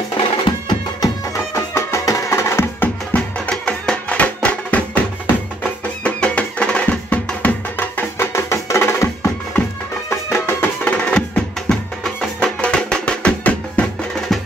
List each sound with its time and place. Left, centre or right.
0.2 s music: left
1.0 s music: left
3.1 s music: centre; by 9.3 s left
10.0 s music: left